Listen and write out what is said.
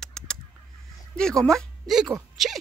Dico, mai, dico, ci.